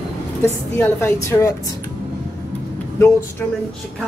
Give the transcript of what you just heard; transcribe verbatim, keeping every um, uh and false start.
This is the elevator at Nordstrom in Chicago.